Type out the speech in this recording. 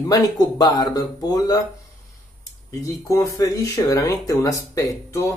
Il manico Barberpole gli conferisce veramente un aspetto